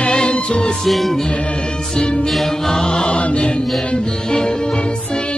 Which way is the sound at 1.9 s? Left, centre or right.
Left.